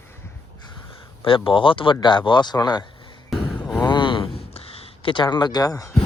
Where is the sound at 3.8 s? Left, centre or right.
Centre.